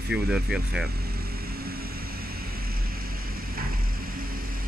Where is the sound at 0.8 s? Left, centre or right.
Right.